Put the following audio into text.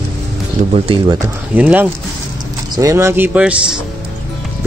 Double tail ba to? Yun lang. So yan mga keepers.